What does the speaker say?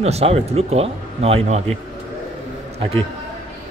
No sabe el truco. No, ahí no, aquí. Aquí.